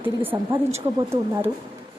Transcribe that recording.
తిరిగి సంపాదించుకోబోతూ ఉన్నారు.